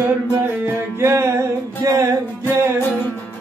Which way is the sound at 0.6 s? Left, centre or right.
Right.